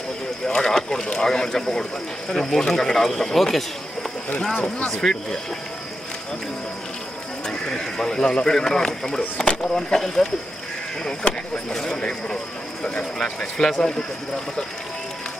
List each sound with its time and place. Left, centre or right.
0.6 s speech: centre
4.9 s speech: centre
7.4 s speech: centre
11.7 s speech: centre